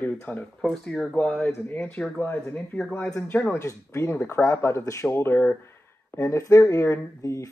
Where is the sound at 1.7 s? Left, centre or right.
Left.